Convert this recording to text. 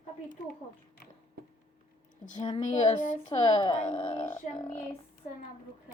Papi, tu chodź. Gdzie my To jest jesteśmy? najfajniejsze miejsce na Brookhaven.